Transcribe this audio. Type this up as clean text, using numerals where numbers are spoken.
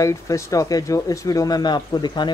Fish stock है जो इस वीडियो में मैं आपको दिखाने।